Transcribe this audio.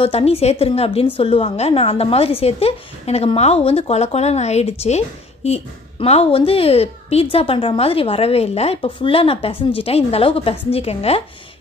தண்ணி சேர்த்துருங்க அப்படின்னு சொல்லுவாங்க. நான் அந்த மாதிரி சேர்த்து எனக்கு மாவு வந்து கொல கொலன்னு ஆயிடுச்சு. மாவு வந்து பீட்சா பண்ணுற மாதிரி வரவே இல்லை. இப்போ ஃபுல்லாக நான் பிசைஞ்சிட்டேன். இந்த அளவுக்கு பிசைஞ்சிக்கங்க.